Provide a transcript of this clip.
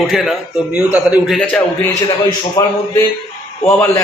ওঠে না, তো মেয়েও তাড়াতাড়ি উঠে গেছে। আর উঠে এসে দেখো ওই সোফার মধ্যে ও আবার।